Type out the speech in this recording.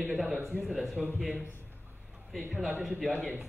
这个叫做《金色的秋天》，可以看到这是比较典型。